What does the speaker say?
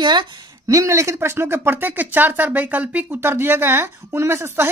है। निम्नलिखित प्रश्नों के प्रत्येक के 4-4 वैकल्पिक उत्तर दिए गए हैं, उनमें से सही।